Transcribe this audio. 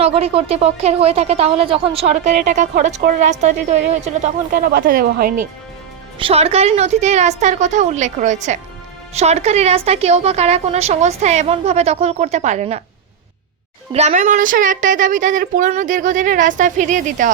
নগরী কর্তৃপক্ষের হয়ে থাকে, তাহলে যখন সরকারি টাকা খরচ করে রাস্তাটি তৈরি হয়েছিল তখন কেন বাধা দেওয়া হয়নি? সরকারি নথিতে রাস্তার কথা উল্লেখ রয়েছে। সরকারি রাস্তা কেউ বা কারা কোনো সংস্থা এমনভাবে দখল করতে পারে না। গ্রামের মানুষের একটাই দাবি, তাদের পুরনো দীর্ঘদিনের রাস্তা ফিরিয়ে দিতে হবে।